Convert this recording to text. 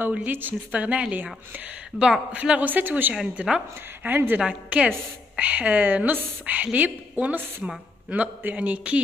وليتش نستغنى عليها. Bon، في la recette واش عندنا؟ عندنا كاس نص حليب ونص ماء، يعني.